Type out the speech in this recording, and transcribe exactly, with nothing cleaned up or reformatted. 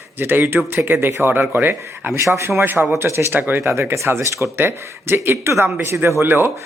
যেটা ইউটিউব থেকে দেখে অর্ডার করে, আমি সব সময় সর্বোচ্চ চেষ্টা করি তাদেরকে সাজেস্ট করতে যে একটু দাম বেশি দিয়ে হলেও।